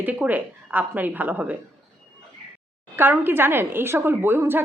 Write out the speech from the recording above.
এতে করে আপনারই ভালো হবে। কারণ কি জানেন, এই সকল বয়ম।